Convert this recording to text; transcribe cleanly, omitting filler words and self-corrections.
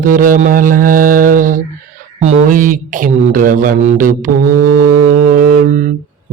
மதுரமலர் மொய்க்கின்ற வண்டு போல்.